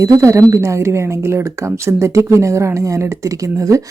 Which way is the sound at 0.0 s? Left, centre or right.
Right.